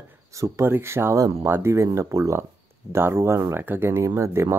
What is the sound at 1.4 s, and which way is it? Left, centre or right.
Speech, right.